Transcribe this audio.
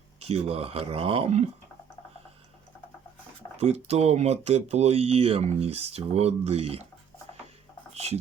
Кілограм. Питома теплоємність води.